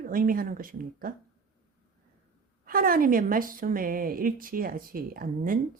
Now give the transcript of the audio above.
의미하는 것입니까? 하나님의 말씀에 일치하지 않는